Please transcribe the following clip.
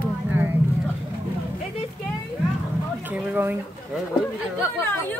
Is it scary? Okay, we're going.